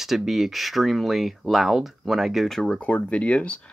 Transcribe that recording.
To be extremely loud when I go to record videos.